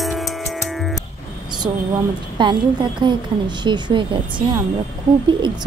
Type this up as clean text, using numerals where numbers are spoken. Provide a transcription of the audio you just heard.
So আমাদের প্যান্ডেল দেখা এখানে শেষ হয়ে গেছে। আমরা খুবই।